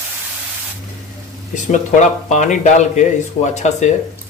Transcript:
इसमें थोड़ा पानी डाल के इसको अच्छा से।